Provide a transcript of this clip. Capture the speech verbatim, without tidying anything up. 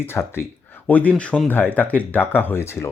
ছাত্রী। ওই দিন সন্ধ্যায় তাকে ডাকা হয়েছিল।